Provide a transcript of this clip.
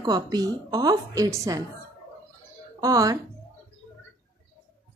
Copy of itself. Or